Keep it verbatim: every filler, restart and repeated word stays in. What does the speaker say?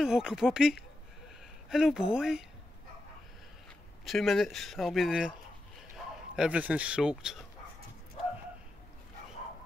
Hello, Puppy. Hello, boy. Two minutes, I'll be there. Everything's soaked.